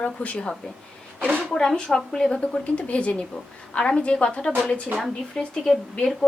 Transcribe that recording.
খুশি হবে। এভাবে করে আমি সবগুলো এভাবে করে কিন্তু ভেজে নিব। আর আমি যে কথাটা বলেছিলাম, ডিপ ফ্রিজ থেকে বের